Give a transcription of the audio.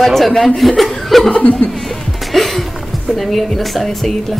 Va a chocar. Una amiga que no sabe seguir las